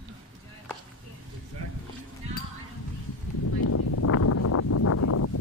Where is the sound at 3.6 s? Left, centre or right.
Left.